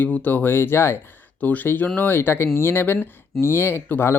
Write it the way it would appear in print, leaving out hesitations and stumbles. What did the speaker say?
হয়ে যায়। তো সেই জন্য এটাকে নিয়ে নেবেন, নিয়ে একটু ভালো।